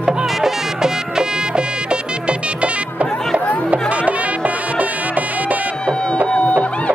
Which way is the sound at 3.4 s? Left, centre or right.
Left.